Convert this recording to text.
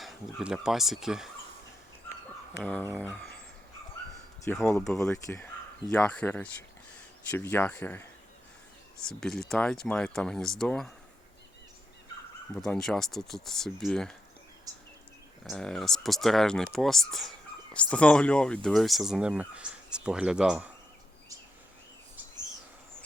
Біля пасіки. Ті голуби великі, яхери чи в'яхери собі літають, мають там гніздо. Богдан часто тут собі спостережний пост встановлював і дивився за ними, споглядав.